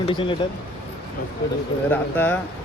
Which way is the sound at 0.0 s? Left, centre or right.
Centre.